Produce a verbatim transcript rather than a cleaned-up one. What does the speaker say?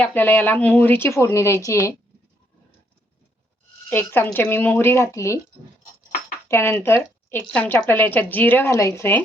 आपल्याला याला मोहरीची फोडणी द्यायची आहे. एक चमचा मी मोहरी घातली. त्यानंतर एक चमचा आपल्याला याच्यात जिरं घालायचं आहे.